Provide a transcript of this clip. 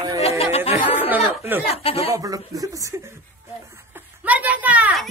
Loh, kok belum? Merdeka!